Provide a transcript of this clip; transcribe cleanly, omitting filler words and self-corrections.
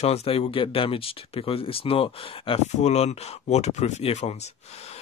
Chance that it will get damaged because it's not a full-on waterproof earphones.